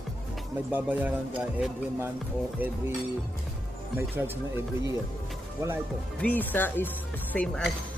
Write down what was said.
May babayaran ka every month or every may charge na every year. Wala ito. Visa is same as